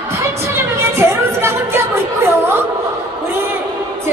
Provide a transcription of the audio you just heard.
8천여 명의 제로즈가 함께하고 있고요. 우리.